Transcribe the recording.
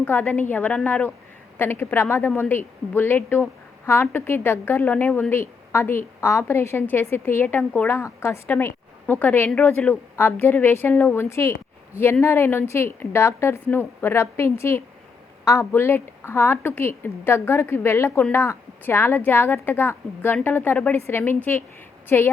కాదని ఎవరన్నారు? తనకి ప్రమాదం ఉంది. బుల్లెట్టు హార్టుకి దగ్గరలోనే ఉంది. అది ఆపరేషన్ చేసి తీయటం కూడా కష్టమే. ఒక 2 రోజులు అబ్జర్వేషన్లో ఉంచి ఎన్ఆర్ఐ నుంచి డాక్టర్స్ను రప్పించి ఆ బుల్లెట్ హార్టుకి దగ్గరకు వెళ్లకుండా చాలా జాగ్రత్తగా గంటల తరబడి శ్రమించి చేయాలి.